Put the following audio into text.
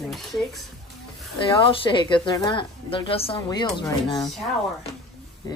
Shakes. They all shake if they're not. They're just on wheels right now. Shower.